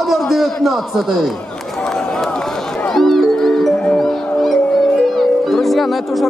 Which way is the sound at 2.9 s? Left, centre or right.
Centre.